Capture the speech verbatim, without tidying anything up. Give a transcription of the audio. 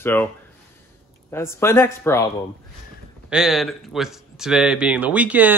So that's my next problem. And with today being the weekend,